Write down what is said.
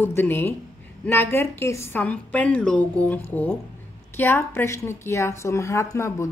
बुद्ध ने नगर के संपन्न लोगों को क्या प्रश्न किया? So Mahatma.